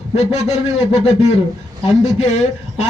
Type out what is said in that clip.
ఒక్కొక్కరిది ఒక్కొక్క తీరు. అందుకే.